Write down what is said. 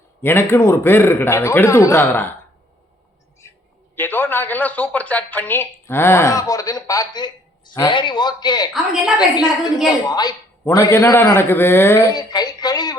எனக்குன்னு ஒரு பேர் இருக்குடா, அதை கெடுத்து விட்றாதடா. ஏதோ நாங்கெல்லாம் சூப்பர் சாட் பண்ணி போனா போறதுன்னு பார்த்து சரி ஓகே. அவனுக்கு என்ன பேச்சு நடக்குதுன்னு கேளு. உனக்கு என்னடா நடக்குது? கை கழுவி.